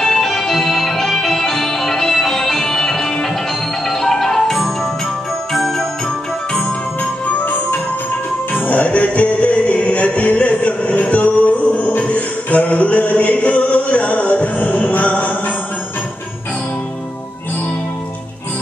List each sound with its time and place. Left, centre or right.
0.0 s music: centre
8.5 s music: left